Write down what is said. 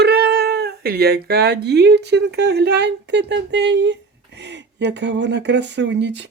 Ура! Яка дівчинка, гляньте на неї. Яка вона красунечка.